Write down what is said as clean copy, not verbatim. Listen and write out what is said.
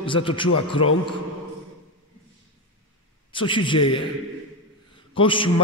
Zatoczyła krąg. Co się dzieje? Kościół